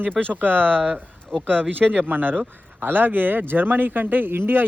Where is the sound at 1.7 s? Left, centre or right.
Right.